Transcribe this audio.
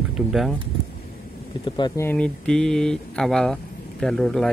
Kedundang. Di tepatnya ini di awal jalur